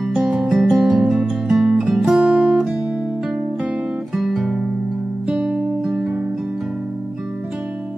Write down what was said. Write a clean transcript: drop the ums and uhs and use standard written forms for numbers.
(no speech)